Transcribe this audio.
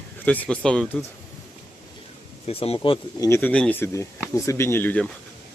Хтось поставив тут цей самокат і ні туди, ні сюди, ні собі, ні людям.